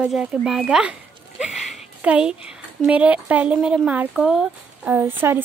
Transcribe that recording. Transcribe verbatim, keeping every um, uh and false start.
जाके भागा। कहीं मेरे पहले मेरे मार्को सॉरी।